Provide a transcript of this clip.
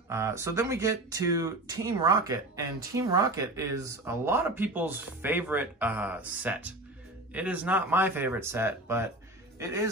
So then we get to Team Rocket, and Team Rocket is a lot of people's favorite set. It is not my favorite set, but it is.